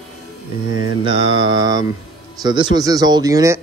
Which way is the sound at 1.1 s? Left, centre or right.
Centre.